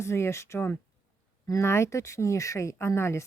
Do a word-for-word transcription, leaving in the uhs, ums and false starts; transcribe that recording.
Що найточніший аналіз.